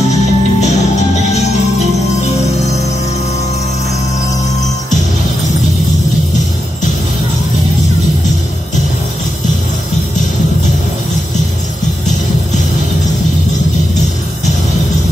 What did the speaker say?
(no speech)